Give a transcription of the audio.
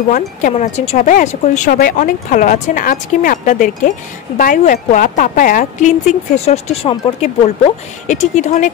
One, কেমন আছেন সবাই? আশা করি সবাই অনেক ভালো আছেন। আজকে আমি আপনাদেরকে Bioaqua papaya cleansing face ওয়াশটি সম্পর্কে বলবো। এটি কী ধরনের